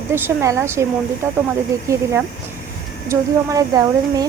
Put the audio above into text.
উদ্দেশ্য মেলা, সেই মন্দিরটা তোমাদের দেখিয়ে দিলাম। যদিও আমার এক দেওরের মেয়ে।